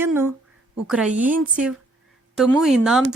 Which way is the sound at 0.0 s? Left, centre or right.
Centre.